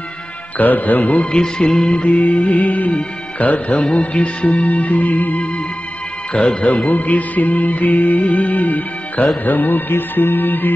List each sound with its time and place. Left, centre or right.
0.6 s music: left
1.2 s speech: left
1.9 s music: left
6.3 s speech: left
6.9 s music: left